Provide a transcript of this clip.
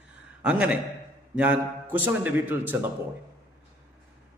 അങ്ങനെ ഞാൻ കുശവന്റെ വീട്ടിൽ ചെന്നപ്പോൾ.